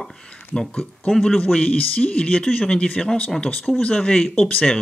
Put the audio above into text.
Donc, comme vous le voyez ici, il y a toujours une différence entre ce que vous avez observé.